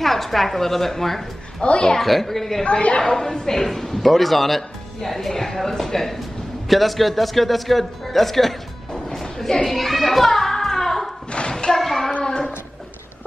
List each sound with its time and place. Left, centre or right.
0.0 s a woman's voice: centre
1.6 s speech: left
2.0 s a woman's voice: centre
9.8 s a child's voice: centre
10.5 s music: centre
11.4 s thump: left
11.7 s child singing: centre